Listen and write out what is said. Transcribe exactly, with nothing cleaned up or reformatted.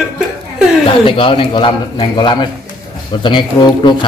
Tak teko ning kolam ning kolam wis wetenge kruk-kruk.